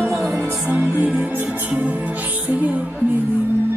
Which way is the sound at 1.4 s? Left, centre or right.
Right.